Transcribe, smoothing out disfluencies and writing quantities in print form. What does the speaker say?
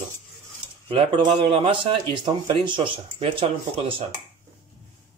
La he probado la masa y está un pelín sosa. Voy a echarle un poco de sal.